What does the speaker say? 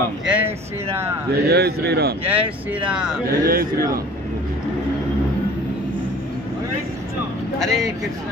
Jai Sriram. Jai Jai Sriram. Jai Sriram. Jai Jai Sriram. Hare Krishna.